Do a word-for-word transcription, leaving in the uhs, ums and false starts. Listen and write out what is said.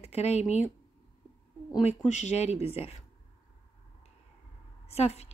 كريمي وما يكونش جاري بزاف. صافي.